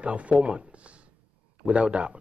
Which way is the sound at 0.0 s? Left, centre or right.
Right.